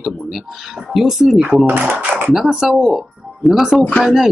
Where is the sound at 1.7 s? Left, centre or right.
Right.